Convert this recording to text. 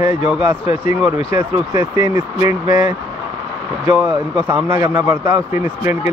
है योगा स्ट्रेचिंग और विशेष रूप से सिन स्प्लिंट में जो इनको सामना करना पड़ता है, उस सिन स्प्लिंट के।